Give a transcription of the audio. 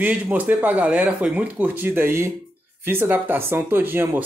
Vídeo, mostrei pra galera, foi muito curtido aí. Fiz a adaptação todinha, mostrei.